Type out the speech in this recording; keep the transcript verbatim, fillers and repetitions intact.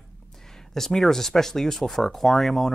This meter is especially useful for aquarium owners.